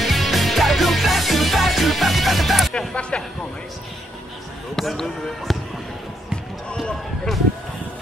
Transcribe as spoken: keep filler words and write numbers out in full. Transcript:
Gotta go faster, faster, faster, faster, faster. Faster. Come on, mate.